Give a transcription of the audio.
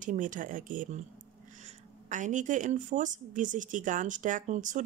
ergeben. Einige Infos, wie sich die Garnstärken zu